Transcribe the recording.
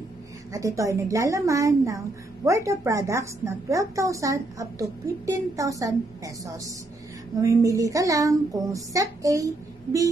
At ito ay naglalaman ng worth of products na 12,000 up to 15,000 pesos. Mamimili ka lang kung set A, B,